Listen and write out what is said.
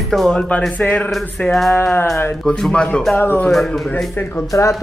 Al parecer se ha Consumado, finiquitado ya hice el contrato.